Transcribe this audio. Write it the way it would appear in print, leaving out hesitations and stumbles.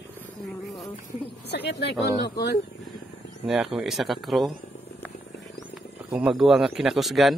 Sakit na ko kon. Niya akong isa ka crew. Akong magawa nga kinakusgan.